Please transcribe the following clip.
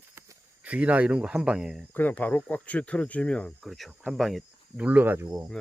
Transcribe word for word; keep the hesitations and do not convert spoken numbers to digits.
쥐나 이런 거 한 방에. 그냥 바로 꽉 쥐, 틀어 쥐면. 그렇죠. 한 방에 눌러가지고. 네.